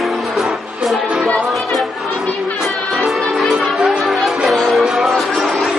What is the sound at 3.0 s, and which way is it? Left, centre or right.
Music, centre.